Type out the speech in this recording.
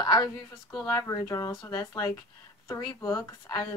I review for School Library Journal, so that's like 3 books. I